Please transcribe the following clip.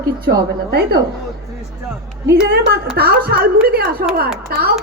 কিচ্ছু হবে না, তাই তো? নিজেদের তাও শালমুড়ি দেওয়া সবার, তাও।